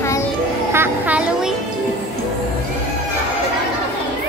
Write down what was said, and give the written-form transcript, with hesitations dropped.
Halloween.